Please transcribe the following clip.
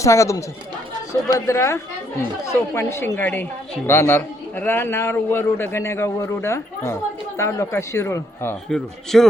सांगा तुमचं. सुभद्रा सोपान शिंगाडे. राहणार? राहणार वरुड, गणेगाव वरुड, तालुका शिरूर. हां. शिरूर.